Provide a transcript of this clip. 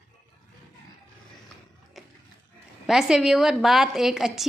वैसे व्यूअर, बात एक अच्छी।